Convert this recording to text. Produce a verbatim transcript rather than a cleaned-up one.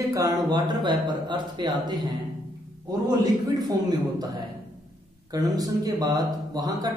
के कारण water vapour अर्थ पे आते हैं और वो लिक्विड फॉर्म में होता है। कंडेंसेशन के बाद वहां का।